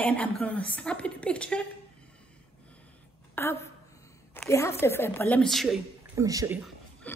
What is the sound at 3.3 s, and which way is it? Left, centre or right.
A woman's voice, centre.